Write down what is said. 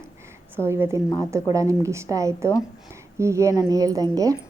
So ಇವತ್ತಿನ ಮಾತು ಕೂಡ ನಿಮ್ಗೆ ಇಷ್ಟ ಆಯಿತು. ಹೀಗೆ ನಾನು ಹೇಳ್ದಂಗೆ.